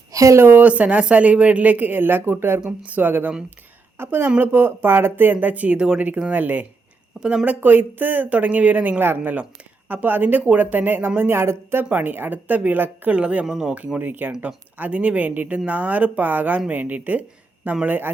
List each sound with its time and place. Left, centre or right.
0.2 s speech: right
0.6 s speech: right
11.9 s speech: right
13.1 s speech: right
13.4 s speech: centre
13.7 s speech: right
14.0 s speech: right